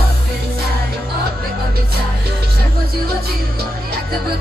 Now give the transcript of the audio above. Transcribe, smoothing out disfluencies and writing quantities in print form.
Обіцяю, обіцяю, шепотіло тіло, як тебе.